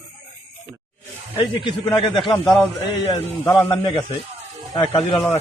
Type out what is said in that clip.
এই যে কিছুক্ষণ আগে দেখলাম দালাল নামিয়ে গেছে কাজিরালার।